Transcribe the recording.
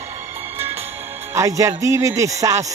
Ai Giardini dei Sassi.